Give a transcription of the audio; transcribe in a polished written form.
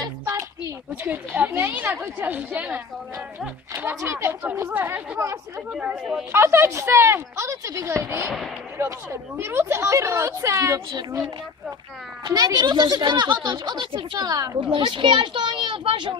Zpátky. Počkejte, není na to čas, že ne? Počkejte, otoč se! Otoč se, Big Lady. Ty ruce otoč. Ty ruce. Ne, ty ruce se celá otoč, otoč se celá. Počkej, až to oni odvážou.